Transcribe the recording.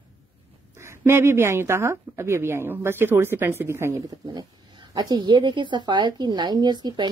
मैं अभी अभी आई हूँ ताहा, अभी अभी आई हूँ, बस ये थोड़ी सी पेंट से दिखाई अभी तक मैंने। अच्छा ये देखिए सफायर की 9 इयर्स की पेंट।